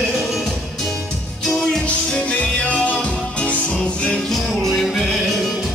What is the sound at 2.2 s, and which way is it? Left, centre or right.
Music, centre.